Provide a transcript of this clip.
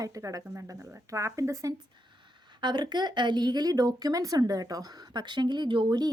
ആയിട്ട് കിടക്കുന്നുണ്ടെന്നുള്ളത്. Trap in the sense, അവർക്ക് legally documents ഉണ്ട് കേട്ടോ, പക്ഷേങ്കിൽ ജോലി.